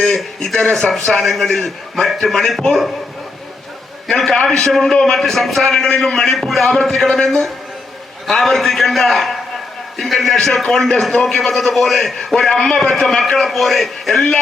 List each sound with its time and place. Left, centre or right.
0.3 s a man's voice: centre
4.6 s a man's voice: centre